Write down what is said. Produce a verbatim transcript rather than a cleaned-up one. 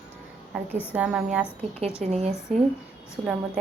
আর কিছু আম আমি আজকে কেটে নিয়েছি। চুলার মধ্যে।